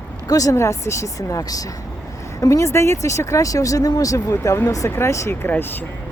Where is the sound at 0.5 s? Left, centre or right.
Left.